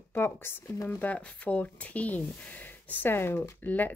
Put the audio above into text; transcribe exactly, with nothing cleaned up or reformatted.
Box number fourteen. So let's